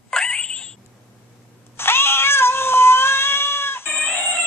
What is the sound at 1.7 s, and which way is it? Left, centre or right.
Cat, left.